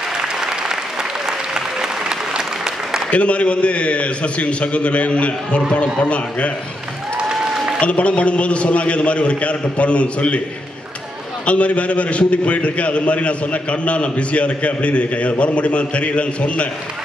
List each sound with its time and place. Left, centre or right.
0.2 s applause: centre
3.1 s a man's voice: left
7.5 s a sound: centre
7.8 s a man's voice: left
11.4 s a man's voice: left